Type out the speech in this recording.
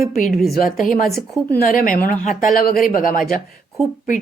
पीठ भिजवा. तर हे माझं खूप नरम आहे म्हणून हाताला वगैरे बघा माझ्या खूप पीठ.